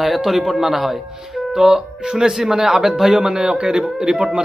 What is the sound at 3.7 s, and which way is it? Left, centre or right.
Speech, right.